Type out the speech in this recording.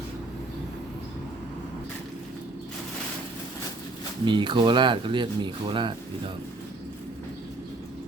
หมี่โคราชเขาเรียกหมี่โคราชพี่น้อง